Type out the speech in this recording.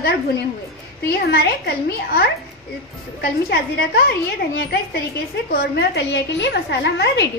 बगैर भुने हुए। तो ये हमारे कलमी शाहजीरा का और ये धनिया का इस तरीके से कौरमे और कलिया के लिए मसाला हमारा रेडी।